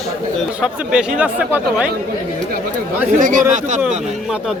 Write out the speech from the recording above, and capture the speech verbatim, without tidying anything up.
সবচেয়ে বেশি যাচ্ছে কত ভাই? মাথা।